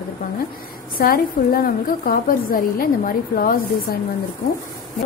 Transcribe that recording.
கொடுத்துருப்பாங்க. சாரி ஃபுல்லாக நம்மளுக்கு காப்பர் சரியில் இந்த மாதிரி ஃப்ளவர்ஸ் டிசைன் வந்திருக்கும்.